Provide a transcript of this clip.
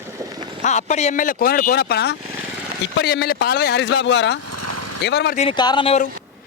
అప్పటి ఎమ్మెల్యే కోనేరు కోనప్పనా? ఇప్పటి ఎమ్మెల్యే పాల్వాయి హరీష్ బాబు గారా? ఎవరు మరి దీనికి కారణం ఎవరు?